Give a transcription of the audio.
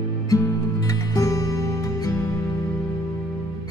(no speech)